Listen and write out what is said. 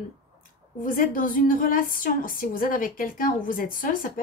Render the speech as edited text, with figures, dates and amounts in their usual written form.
Vous êtes dans une relation, si vous êtes avec quelqu'un ou vous êtes seul, ça peut